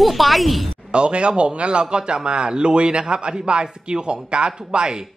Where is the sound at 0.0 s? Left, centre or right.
Centre.